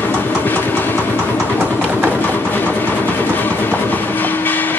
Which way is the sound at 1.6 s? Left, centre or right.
Right.